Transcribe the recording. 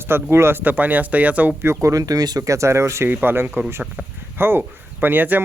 असतात, गुळ असतं, पाणी असतं, याचा उपयोग करून तुम्ही सुक्या चाऱ्यावर शेळीपालन करू शकता. हो, पण याच्या.